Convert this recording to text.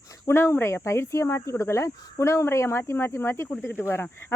உணவு முறையை, பயிற்சியை மாற்றி கொடுக்கல, உணவு முறையை மாற்றி மாற்றி மாற்றி கொடுத்துக்கிட்டு வரோம்.